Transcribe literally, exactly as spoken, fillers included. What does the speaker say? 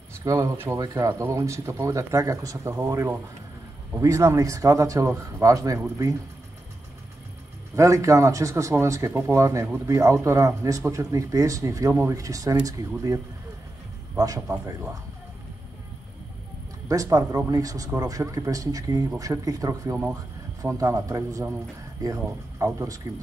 Skvelého človeka, a dovolím si to povedať tak, ako sa to hovorilo o významných skladateľoch vážnej hudby, velikána československej populárnej hudby, autora nespočetných piesní, filmových či scenických hudieb, Vaša Patejdla. Bez pár drobných sú skoro všetky pesničky vo všetkých troch filmoch Fontána pre Zuzanu jeho autorským.